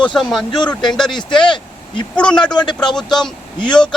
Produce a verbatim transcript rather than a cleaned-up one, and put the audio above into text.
కోసం మంజూరు టెండర్ ఇస్తే ఇప్పుడున్నటువంటి ప్రభుత్వం ఈ యొక్క.